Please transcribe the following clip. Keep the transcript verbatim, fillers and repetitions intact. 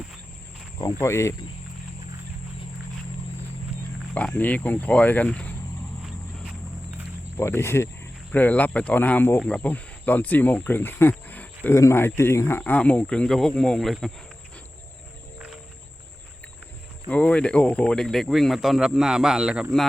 ของพ่อเอก ป่านนี้คงคอยกัน พอดี เพลินรับไปตอนห้าโมงครับผมตอนสี่โมงครึ่ง ตื่นมาอีกทีห้าโมงครึ่งก็หกโมงเลยครับ โอ้ยเด็กโอ้โหเด็กๆวิ่งมาต้อนรับหน้าบ้านแล้วครับหน้า